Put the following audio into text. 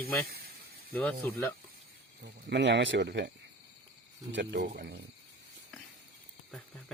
อีกไหม หรือว่าสุดแล้ว มันยังไม่สุดพี่ มันจะโตกว่านี้ ไปไปไป